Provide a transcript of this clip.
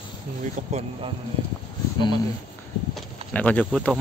Kuwi kebon anu. Tomat ya. Nek kon njaba.